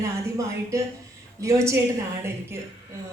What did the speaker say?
ആദ്യമായിട്ട് ലിയോ ചേട്ടനാണ് എനിക്ക്.